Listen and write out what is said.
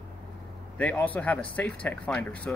They also have a SafeTech finder, so